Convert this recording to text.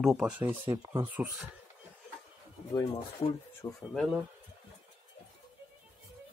Dop așa iese în sus. Doi masculi și o femelă.